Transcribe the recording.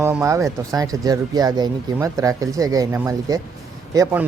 આવે તો 60,000 રૂપિયા આ ગાયની કિંમત રાખેલ છે ગાયના માલિકે. એ પણ.